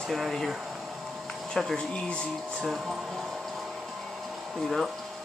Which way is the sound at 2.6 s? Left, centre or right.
Centre.